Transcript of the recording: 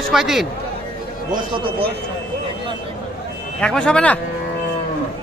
কয়দিন? বয়স কত? বয়স এক মাস হবে না?